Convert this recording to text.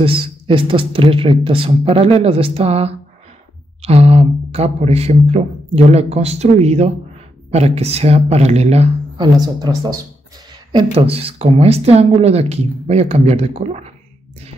Estas tres rectas son paralelas. Esta acá, por ejemplo, yo la he construido para que sea paralela a las otras dos. Entonces, como este ángulo de aquí, voy a cambiar de color.